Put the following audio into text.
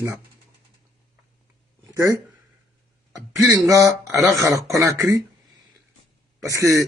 Na. Ok, a birin xa a raxara Conakry, parce que.